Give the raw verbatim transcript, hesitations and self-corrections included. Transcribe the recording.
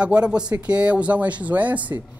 Agora você quer usar um X O S?